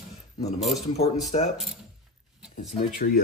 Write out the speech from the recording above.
And then the most important step is make sure you